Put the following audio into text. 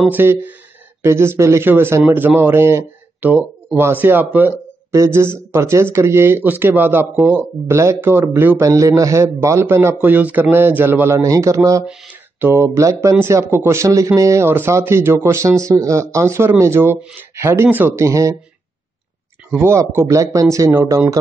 से पेजेस पे लिखे हुए असाइनमेंट जमा हो रहे हैं, तो वहाँ से आप पेजेस परचेज करिए। उसके बाद आपको ब्लैक और ब्लू पेन लेना है, बॉल पेन आपको यूज़ करना है, जेल वाला नहीं करना। तो ब्लैक पेन से आपको क्वेश्चन लिखने हैं और साथ ही जो क्वेश्चंस आंसर में जो हेडिंग्स होती हैं वो आपको ब्लैक पेन से नोट डाउन कर।